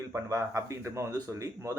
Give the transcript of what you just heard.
பண்ணுவா அப்படின்ற மாதிரி வந்து சொல்லி.